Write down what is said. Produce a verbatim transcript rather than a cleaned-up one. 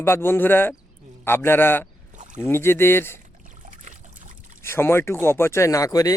ধন্যবাদ বন্ধুরা, আপনারা নিজেদের সময়টুকু অপচয় না করে।